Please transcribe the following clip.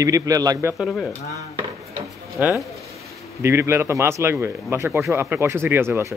DVD player লাগবে আপনার ভাইয়া? হ্যাঁ, ডিভিডি প্লেয়ার আপনার মাছ লাগবে। বাসায় কত, আপনার কত সিডি আছে বাসায়?